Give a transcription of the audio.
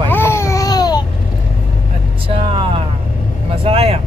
अच्छा मजा आया।